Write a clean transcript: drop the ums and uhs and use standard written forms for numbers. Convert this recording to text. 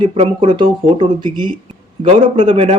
ప్రముఖులతో ఫోటోలు దిగి గౌరవప్రదమైన.